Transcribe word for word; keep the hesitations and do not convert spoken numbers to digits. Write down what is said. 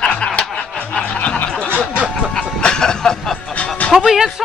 But we had